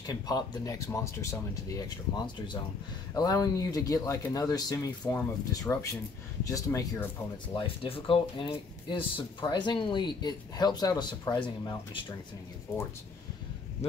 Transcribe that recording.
Can pop the next monster summon to the extra monster zone, allowing you to get like another semi-form of disruption just to make your opponent's life difficult, and it is surprisingly, it helps out a surprising amount in strengthening your boards.